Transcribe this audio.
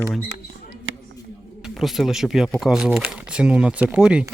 Просили, щоб я показував ціну на цикорій.